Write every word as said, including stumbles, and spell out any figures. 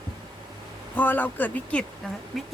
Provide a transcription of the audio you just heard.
พอเราเกิดวิกฤตนะคะวิก